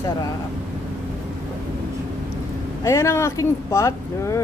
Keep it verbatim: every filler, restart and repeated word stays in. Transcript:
Sarap. Ayan ang aking partner.